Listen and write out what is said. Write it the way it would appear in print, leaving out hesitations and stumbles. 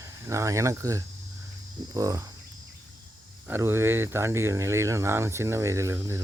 எனக்கு இப்போது 60 வயதை தாண்டிய நிலையில் நானும் சின்ன வயதிலிருந்து.